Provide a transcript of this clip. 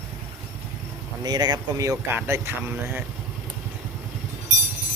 วันนี้นะครับก็มีโอกาสได้ทำนะฮะ